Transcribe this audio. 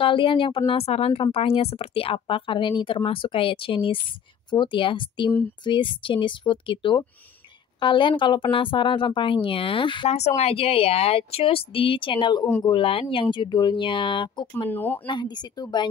Kalian yang penasaran rempahnya seperti apa, karena ini termasuk kayak Chinese food ya, steam fish Chinese food gitu. Kalian kalau penasaran rempahnya, langsung aja ya, cus di channel unggulan yang judulnya Cook Menu. Nah, di situ banyak.